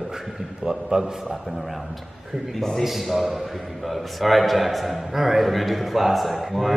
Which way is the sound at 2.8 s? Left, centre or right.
Centre.